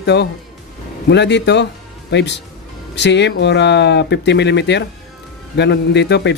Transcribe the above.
Mula dito, 5 cm or 50 mm. Ganon dito, 5.